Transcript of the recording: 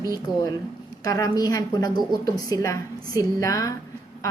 Bicol, karamihan po nag-uutob sila. Sila.